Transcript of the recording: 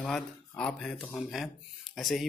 धन्यवाद। आप हैं तो हम हैं। ऐसे ही।